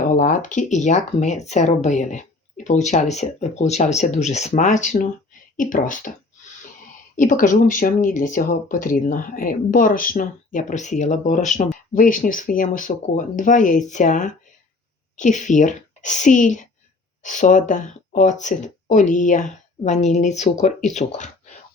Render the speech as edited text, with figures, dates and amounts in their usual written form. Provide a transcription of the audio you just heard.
Оладки і як ми це робили. І получалося дуже смачно і просто. І покажу вам, що мені для цього потрібно. Борошно, я просіяла борошно, вишню в своєму соку, 2 яйця, кефір, сіль, сода, оцет, олія, ванільний цукор і цукор.